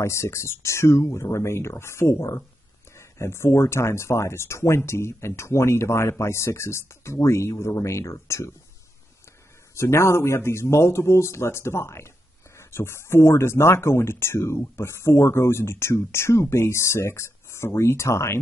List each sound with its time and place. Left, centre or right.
0.0 s speech: left
9.8 s speech: left